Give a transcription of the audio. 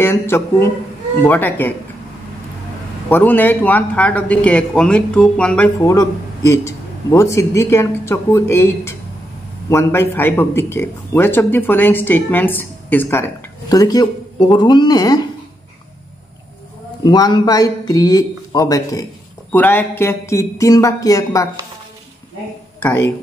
And Chaku bought a cake. Arun ate 1/3 of the cake. Amit took 1/4 of it. Both Siddiq and Chaku ate 1/5 of the cake. Which of the following statements is correct? तो देखिए, अरुण ने 1/3 of a cake, पूरा एक cake की तीन भाग की एक भाग खाई।